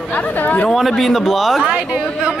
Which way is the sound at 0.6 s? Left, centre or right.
Centre.